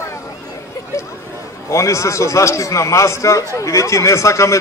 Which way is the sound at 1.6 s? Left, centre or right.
Left.